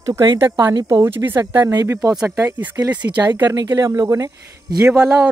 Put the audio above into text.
तो कहीं तक पानी पहुंच भी सकता है, नहीं भी पहुंच सकता है। इसके लिए सिंचाई करने के लिए हम लोगों ने ये वाला और